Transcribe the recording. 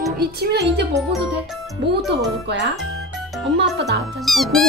이 지민아 이제 먹어도 돼. 뭐부터 먹을 거야? 엄마 아빠 나왔잖아. 그거.